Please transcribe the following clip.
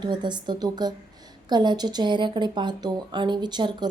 आठवत असतो. तो कलाच्या चेहऱ्याकडे पाहतो आणि विचार करतो.